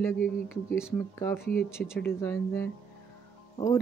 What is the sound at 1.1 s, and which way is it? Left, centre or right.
Speech, centre.